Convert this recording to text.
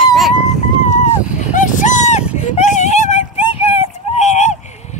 A shark! I hear my finger is bleeding!